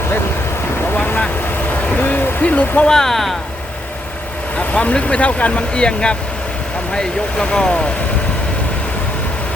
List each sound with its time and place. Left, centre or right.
0.9 s vehicle: left
2.8 s speech: centre
4.5 s speech: left